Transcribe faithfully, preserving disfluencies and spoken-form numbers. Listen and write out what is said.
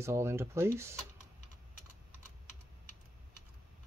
All into place.